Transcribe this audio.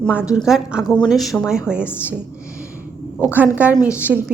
মা দুর্গার আগমনের সময় হয়ে এসছে। ওখানকার মৃৎশিল্পী।